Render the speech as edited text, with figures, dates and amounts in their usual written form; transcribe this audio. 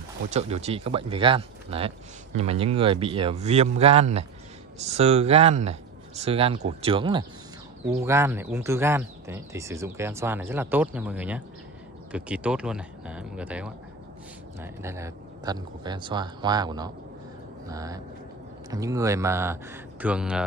Hỗ trợ điều trị các bệnh về gan. Đấy. Nhưng mà những người bị viêm gan này, xơ gan này, xơ gan cổ trướng này, u gan này, ung thư gan đấy, thì sử dụng cây an xoa này rất là tốt nha mọi người nhé. Cực kỳ tốt luôn này. Đấy, mọi người thấy không ạ? Đấy, đây là thân của cây an xoa, hoa của nó. Đấy. Những người mà thường